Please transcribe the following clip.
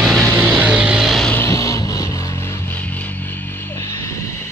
(no speech)